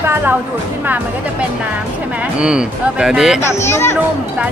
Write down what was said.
บ้านเราดูดขึ้นมามันก็จะเป็นน้ำใช่ไหม เออเป็น แต่อันนี้ น้ำแบบนุ่มๆแต่